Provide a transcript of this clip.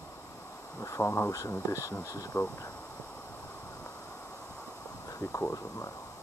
The farmhouse in the distance is about 3/4 of a mile.